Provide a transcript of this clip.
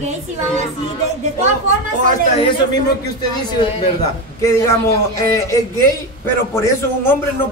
Gays si van así, de todas formas. O hasta eso mismo que usted dice, ¿verdad? Que digamos, es gay, pero por eso un hombre no.